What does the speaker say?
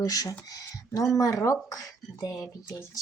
Пише номерок 9.